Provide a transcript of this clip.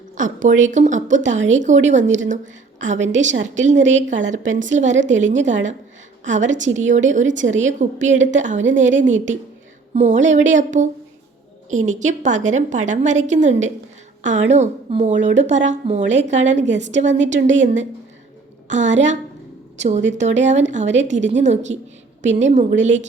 അപ്പോഴേക്കും അപ്പു താഴേക്കോടി വന്നിരുന്നു. അവന്റെ ഷർട്ടിൽ നിറയെ കളർ പെൻസിൽ വര തെളിഞ്ഞു കാണാം. അവർ ചിരിയോടെ ഒരു ചെറിയ കുപ്പിയെടുത്ത് അവന് നേരെ നീട്ടി. മോളെവിടെ അപ്പു? എനിക്ക് പകരം പടം വരയ്ക്കുന്നുണ്ട്. ആണോ? മോളോട് പറ മോളെ കാണാൻ ഗസ്റ്റ് വന്നിട്ടുണ്ട് എന്ന്. ആരാ? ചോദ്യത്തോടെ അവൻ അവരെ തിരിഞ്ഞു നോക്കി. പിന്നെ മുകളിലേക്ക്.